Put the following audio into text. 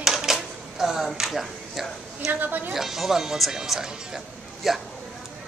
Hang up on you? Yeah. He hung up on you? Yeah, hold on one second, I'm sorry. Yeah.